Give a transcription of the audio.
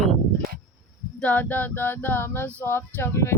দাদা দাদা, আমার সব চকলেট।